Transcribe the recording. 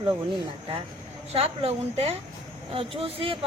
ఉన్నిందంట. షాప్లో ఉంటే చూసి.